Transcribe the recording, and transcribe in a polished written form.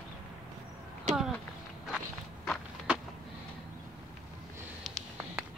Hold on.